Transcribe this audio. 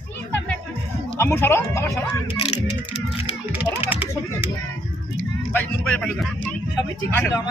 আম্মু সরো, বাবা সরো, সরো, ছবি ভাই, নুর ভাইয়ের পাশে যান। সবই ঠিক ছিল।